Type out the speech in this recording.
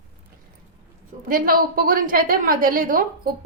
దీంట్లో ఉప్పు గురించి అయితే మాకు తెలీదు. ఉప్పు.